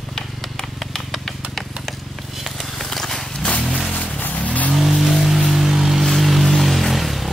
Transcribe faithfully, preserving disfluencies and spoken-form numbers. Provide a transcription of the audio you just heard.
(no speech)